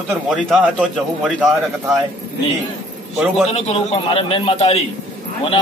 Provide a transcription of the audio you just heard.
મોરી થાય તો જહુ મોરી થાય, રક થાય નહીં, બરોબર? કરું પણ મારે મેન માતા.